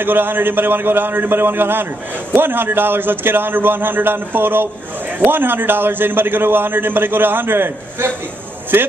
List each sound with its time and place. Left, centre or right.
0.0 s a man's voice: right